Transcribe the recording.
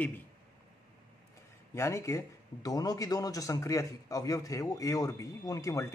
AB, यानी कि दोनों की दोनों जो संक्रिया थी अवयव थे वो ए और बी, वो उनकी।